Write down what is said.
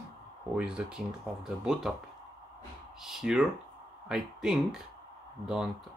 Who is the king of the bootop here, I think, don't